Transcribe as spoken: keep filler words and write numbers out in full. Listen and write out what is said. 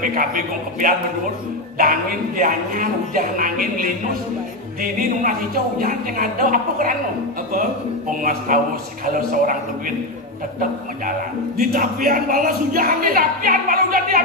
P K B gong kepian menurut dangin Gianyar hujan angin linus dini nunas hijau hujan yang ada apa kerana? Apa? Pengas tahu kalau seorang pemimpin tetap menjalan. Di tapian balas hujan. Di tapian balas hujan dia.